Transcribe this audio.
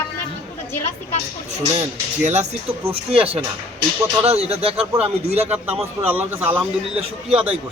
আপনার কি কোনো জেলাসি কাজ করছে? শুনেন, জেলাসির তো প্রশ্নই আসে না। এই কথাটা এটা দেখার পর আমি 2 রাকাত নামাজ পড়ে আল্লাহর কাছে আলহামদুলিল্লাহ শুকরিয়া আদায় করছি।